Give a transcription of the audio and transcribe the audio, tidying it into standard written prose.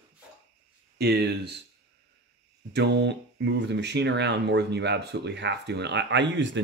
is don't move the machine around more than you absolutely have to. And I use the